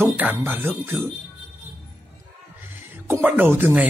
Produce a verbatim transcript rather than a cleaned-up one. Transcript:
Thông cảm và lượng thứ. Cũng bắt đầu từ ngày.